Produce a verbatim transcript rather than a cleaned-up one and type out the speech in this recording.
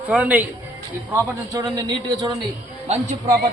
చూడండి, ఈ ప్రాపర్టీని చూడండి, నీట్గా చూడండి, మంచి ప్రాపర్టీ.